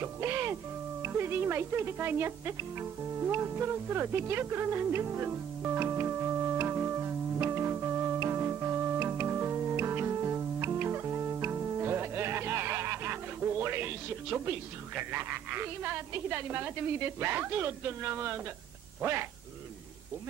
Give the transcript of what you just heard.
ええ、それで今急いで買いにやって、もうそろそろできる頃なんです。俺しょんべんしてくるからな。右曲がって左曲がって右ですよ。待てよってんな、おい。おめ